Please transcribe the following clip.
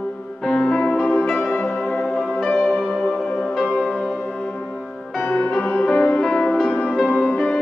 (no speech)